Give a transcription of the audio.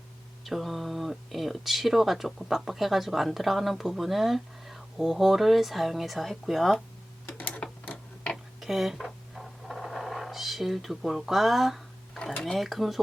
좀 7호가 조금 빡빡해가지고 안 들어가는 부분을 5호를 사용해서 했고요. 이렇게 실 두 볼과 그 다음에 금속.